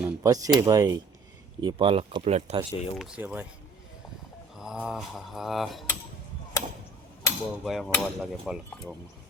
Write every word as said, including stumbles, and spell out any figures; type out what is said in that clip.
પછી ભાઈ એ પાલક કપલેટ થશે એવું છે ભાઈ. હા હા હા, બહુ ભાઈ આમાં વાર લાગે પાલક કરવામાં.